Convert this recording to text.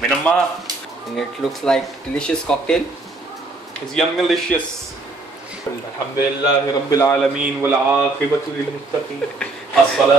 Minamma. And it looks like delicious cocktail. It's yummylicious. Alhamdulillahi Rabbil Alameen wal aqibatu lil muttaqeen.